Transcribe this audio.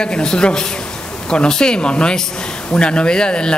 Que nosotros conocemos, no es una novedad en la